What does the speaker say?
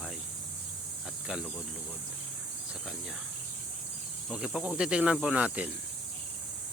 At kalugod-lugod sa Kanya. Okay po, kung titingnan po natin.